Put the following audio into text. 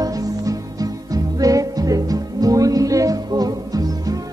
Vete muy lejos.